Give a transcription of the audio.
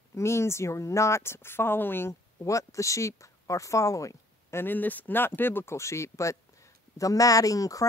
Means you're not following what the sheep are following. And in this, not biblical sheep, but the madding crowd.